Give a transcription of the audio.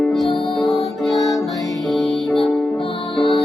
యోగ్యమైన.